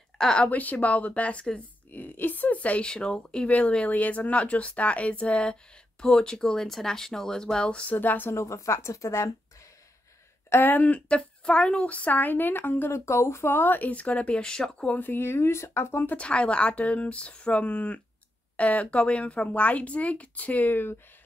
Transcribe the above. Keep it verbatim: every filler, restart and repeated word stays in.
I, I wish him all the best because he's sensational. He really, really is. And not just that, he's a Portugal international as well. So that's another factor for them. Um, the final signing I'm going to go for is going to be a shock one for you. I've gone for Tyler Adams from uh, going from Leipzig to